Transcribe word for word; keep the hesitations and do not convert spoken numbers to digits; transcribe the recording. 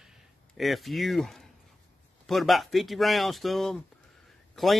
If you put about fifty rounds through them, clean.